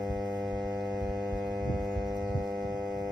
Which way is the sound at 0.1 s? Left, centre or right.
Right.